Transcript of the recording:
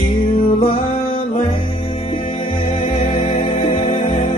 Beulah land.